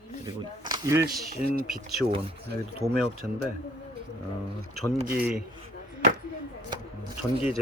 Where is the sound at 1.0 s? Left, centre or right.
Right.